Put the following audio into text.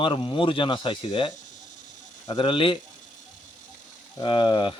ಸುಮಾರು 3 ಜನ ಸಾಯಿಸಿದೆ. ಅದರಲ್ಲಿ.